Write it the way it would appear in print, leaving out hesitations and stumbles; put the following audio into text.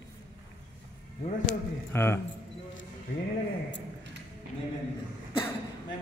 जोड़े से होती है। हाँ। तो ये नहीं लगेगा। नहीं।